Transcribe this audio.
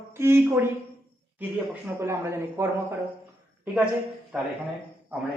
কি করি, কি দিয়ে প্রশ্ন করলে আমরা জানি কর্মকারক, ঠিক আছে? তাহলে এখানে আমরা।